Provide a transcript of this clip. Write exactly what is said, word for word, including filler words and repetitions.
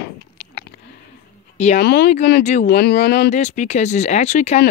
Yeah, I'm only gonna do one run on this because it's actually kind of